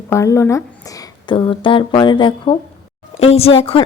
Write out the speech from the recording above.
পারলো না। তো তারপরে দেখো এই যে এখন।